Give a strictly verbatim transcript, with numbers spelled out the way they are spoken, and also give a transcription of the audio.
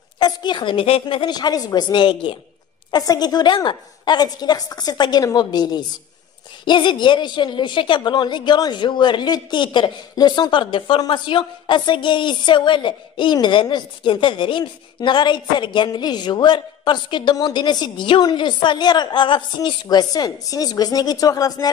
Est-ce que يخدم ثلاث مثلا شحال يسكواسنا ياكي؟ اساكي ثورا غادي تكلي خص تقسيط طاكين موبيليس. يزيد ياريشن le chèque blanc، les grands joueurs، le titre، le centre de formation. اساكي يساوال يمذا الناس تفكين تدريمت نغرا يترقم les joueurs parce que demandينا سي ديون le salaire غاف سيني سكواسن سيني سكواسن كي تواخلصنا.